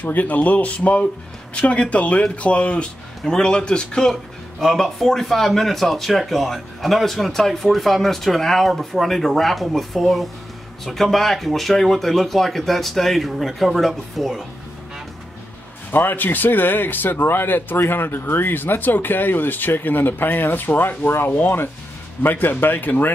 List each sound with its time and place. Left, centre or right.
0.0 s speech: left; by 4.2 s centre
4.6 s speech: centre
15.9 s speech: left